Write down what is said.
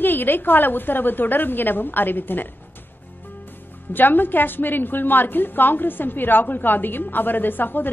இடைக்கால உத்தரவு தொடரும் எனவும் அறிவித்தனர். ஜம்மு காஷ்மீரின் குல்மார்க்கில் காங்கிரஸ் எம்பி ராகுல் காந்தியும் அவரது சகோதரி